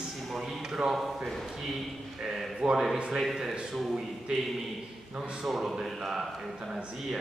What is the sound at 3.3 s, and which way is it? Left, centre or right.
Speech, centre.